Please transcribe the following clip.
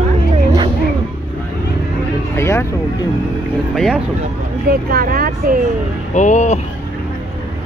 ¿El payaso o quién? ¿El payaso? De karate. Oh.